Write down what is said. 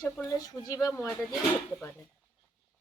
ইচ্ছা করলে সুজি বা ময়দা দিয়ে করতে পারেন।